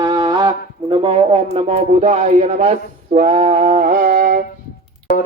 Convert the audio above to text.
नमो ओम नमो बुधाय नमः स्वाहा.